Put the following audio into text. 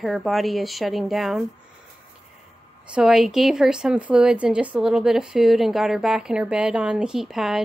Her body is shutting down. So I gave her some fluids and just a little bit of food and got her back in her bed on the heat pad.